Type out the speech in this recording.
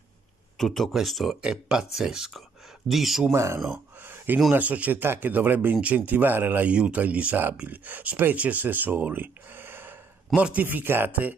Tutto questo è pazzesco, disumano, in una società che dovrebbe incentivare l'aiuto ai disabili, specie se soli. Mortificate.